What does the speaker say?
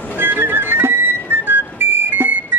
(no speech)